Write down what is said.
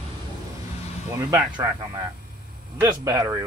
Let me backtrack on that. This battery